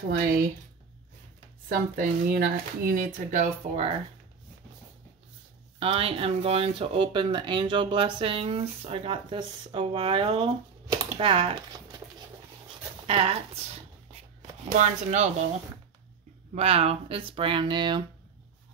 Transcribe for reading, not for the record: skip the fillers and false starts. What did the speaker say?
Definitely something you need to go for. I am going to open the Angel Blessings. I got this a while back at Barnes & Noble. Wow, it's brand new.